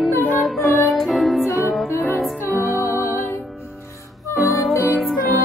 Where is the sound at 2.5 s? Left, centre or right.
Left.